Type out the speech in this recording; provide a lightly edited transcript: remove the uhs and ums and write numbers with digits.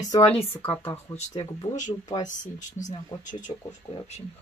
Все, Алиса кота хочет. Я говорю, боже упаси. Чуть не знаю, кот, чё, кошку я вообще не